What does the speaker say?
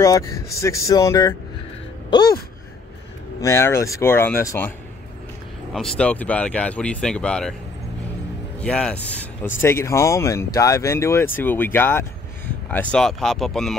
Truck, 6-cylinder. Ooh, man, I really scored on this one. I'm stoked about it, guys. What do you think about her? Yes, let's take it home and dive into it, see what we got. I saw it pop up on the